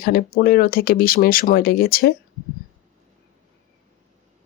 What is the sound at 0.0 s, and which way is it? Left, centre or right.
Speech, left.